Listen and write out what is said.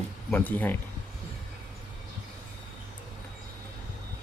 วันที่ให้